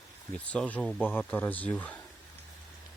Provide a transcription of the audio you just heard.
Відсаджував багато разів.